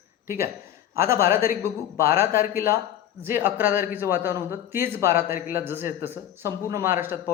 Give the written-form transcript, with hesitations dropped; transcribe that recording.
ठीक आहे. आता 12 तारीख बघू. 12 तारखेला जे 11 तारखेचं वातावरण होतं तेच 12 तारखेला जसे तसं संपूर्ण महाराष्ट्रात.